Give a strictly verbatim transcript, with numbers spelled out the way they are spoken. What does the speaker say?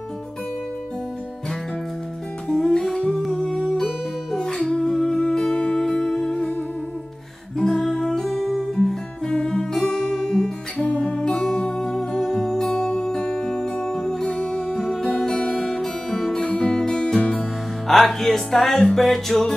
Aquí está el pecho.